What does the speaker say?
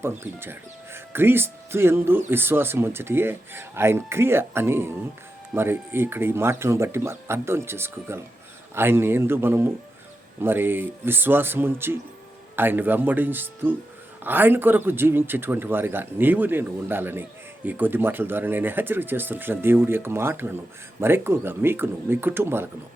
పంపించాడు. క్రీస్తు యందు విశ్వాసం ఉంచటియే ఆయన క్రియ అని మరి ఇక్కడ ఈ మాటలను బట్టి మనం అర్థం చేసుకోగలం. ఆయన్ని ఎందు మనము మరి విశ్వాసం ఉంచి ఆయన వెంబడిస్తూ ఆయన కొరకు జీవించేటువంటి వారిగా నీవు నేను ఉండాలని ఈ కొద్ది మాటల ద్వారా నేను హెచ్చరిక చేస్తుంటున్న. దేవుడి యొక్క మాటలను మరెక్కువగా మీకును మీ కుటుంబాలకును.